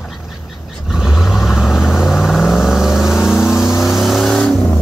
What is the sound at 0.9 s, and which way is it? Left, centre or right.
Vehicle, centre.